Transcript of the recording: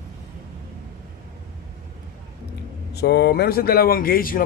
So, meron siyang dalawang gauge. Kung